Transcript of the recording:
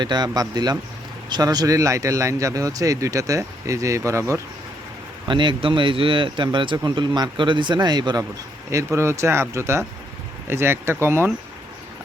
এটা বাদ দিলাম। সরাসরি লাইটের লাইন যাবে হচ্ছে এই দুইটাতে, এই যে এই বরাবর, মানে একদম এই যে temperature control mark করে দিছে না, এই বরাবর। এরপরে হচ্ছে আর্দ্রতা, এই যে একটা কমন।